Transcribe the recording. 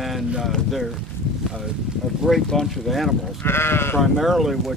And they're a great bunch of animals. Primarily what